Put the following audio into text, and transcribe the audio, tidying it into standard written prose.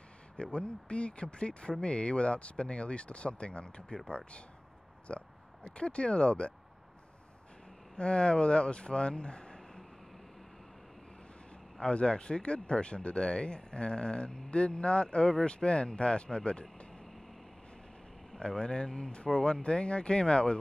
It wouldn't be complete for me without spending at least something on computer parts. So, I cut you in a little bit. Well, that was fun. I was actually a good person today and did not overspend past my budget. I went in for one thing, I came out with